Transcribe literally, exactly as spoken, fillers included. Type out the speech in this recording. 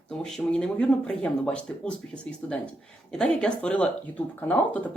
Тому що мені неймовірно приємно бачити успіхи своїх студентів. І так як я створила YouTube канал, то тепер.